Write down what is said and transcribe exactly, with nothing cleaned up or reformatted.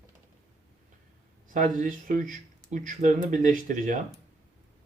Sadece şu uç, uçlarını birleştireceğim.